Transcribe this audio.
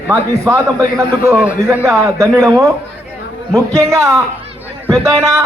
మాకు ఈ స్వాగతం పలికినందుకు నిజంగా ధన్యుడము. ముఖ్యంగా పెద్ద.